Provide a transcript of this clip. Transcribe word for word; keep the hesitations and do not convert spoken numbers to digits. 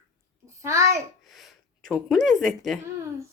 Güzel. Çok mu lezzetli? Hmm.